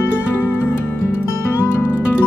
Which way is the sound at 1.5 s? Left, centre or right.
Left.